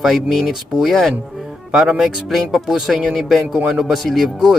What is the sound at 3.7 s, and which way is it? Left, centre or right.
Speech, centre.